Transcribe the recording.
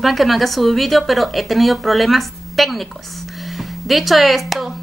Que no haya subido vídeo, pero he tenido problemas técnicos. Dicho esto,